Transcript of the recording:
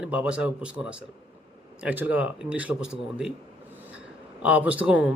బాబాసాహెబ్ పుస్తకం రాశారు. యాక్చువల్గా ఇంగ్లీష్లో పుస్తకం ఉంది. ఆ పుస్తకం.